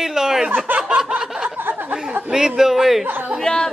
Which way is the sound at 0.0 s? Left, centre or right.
Centre.